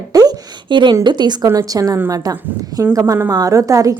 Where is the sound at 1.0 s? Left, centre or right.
Right.